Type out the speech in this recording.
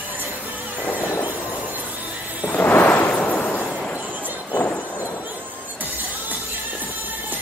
(no speech)